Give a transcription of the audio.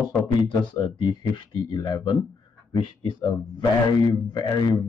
Probably just a DHT11, which is a very, very,